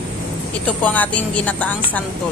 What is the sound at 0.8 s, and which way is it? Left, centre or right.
Speech, centre.